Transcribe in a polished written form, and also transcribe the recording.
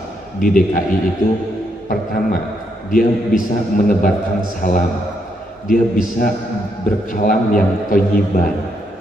Di DKI itu pertama, dia bisa menebarkan salam, dia bisa berkalam yang thayyiban.